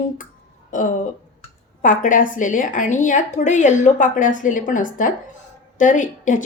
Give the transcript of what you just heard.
पाकळ्या असलेले आणि यात थोडे येल्लो पाकळ्या असलेले पण असतात. तर ह्याची.